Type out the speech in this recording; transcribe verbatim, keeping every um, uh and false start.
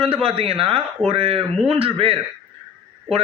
வந்து பார்த்தீங்கன்னா ஒரு மூன்று பேர்.